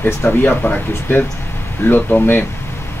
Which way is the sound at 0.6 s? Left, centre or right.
Left.